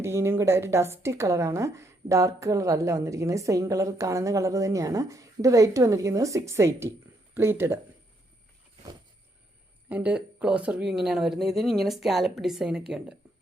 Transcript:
ഗ്രീനും കൂടെ ഒരു ഡസ്റ്റി കളറാണ്, ഡാർക്ക് കളറല്ല വന്നിരിക്കുന്നത്. സെയിം കളർ കാണുന്ന കളർ തന്നെയാണ്. ഇതിന്റെ റേറ്റ് വന്നിരിക്കുന്നത് 680, പ്ലീറ്റഡ്. അതിന്റെ ക്ലോസർ വ്യൂ ഇങ്ങനെയാണ് വരുന്നത്. ഇതിന് ഇങ്ങനെ സ്കാലപ്പ് ഡിസൈനൊക്കെ ഉണ്ട്.